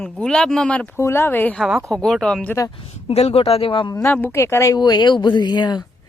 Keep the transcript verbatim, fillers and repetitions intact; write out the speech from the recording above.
ગુલાબમાં મારે ફૂલ આવે, હા, આખો ગોટો આમ જતા ગલગોટા જેવું આમ ના બુકે કરાવ્યું હોય એવું બધું હે.